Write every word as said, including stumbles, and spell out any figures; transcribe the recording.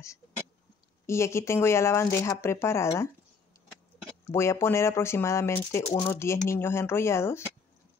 Y aquí tengo ya la bandeja preparada. Voy a poner aproximadamente unos diez niños enrollados.